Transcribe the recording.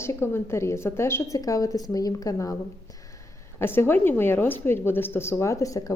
Коментарі, за те, що цікавитесь моїм каналом. А сьогодні моя розповідь буде стосуватися.